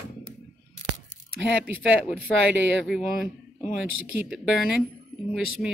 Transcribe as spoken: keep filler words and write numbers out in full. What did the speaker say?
Happy Fatwood Friday, everyone. I want you to keep it burning and wish me